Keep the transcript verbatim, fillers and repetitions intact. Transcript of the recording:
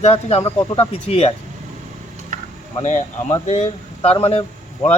যাচ্ছে যে আমরা কতটা পিছিয়ে আছি, মানে আমাদের তার মানে বলা।